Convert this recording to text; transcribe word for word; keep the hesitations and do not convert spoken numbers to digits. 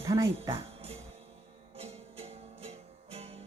나타나 있다.